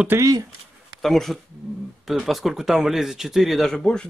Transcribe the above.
3, потому что поскольку там влезет 4 и даже больше.